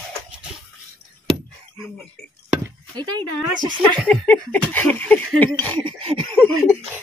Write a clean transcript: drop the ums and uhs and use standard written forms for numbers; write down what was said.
Ay, tayo na. Sus na.